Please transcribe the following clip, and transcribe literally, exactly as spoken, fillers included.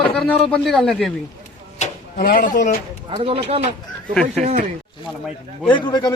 करण्यावर बंदी घालण्यात यावी. आणि आडतोला आडतोला का तो पैसे येणार आहे. एक रुपये कमी.